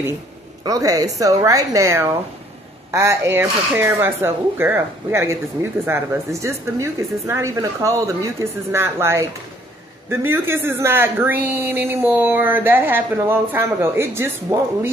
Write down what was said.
Okay, so right now I am preparing myself. Ooh, girl, we got to get this mucus out of us. It's just the mucus. It's not even a cold. The mucus is not like, the mucus is not green anymore. That happened a long time ago. It just won't leave.